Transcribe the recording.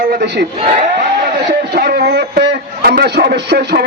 বাংলাদেশি। বাংলাদেশের সার্বভৌমত্বে আমরা অবশ্যই।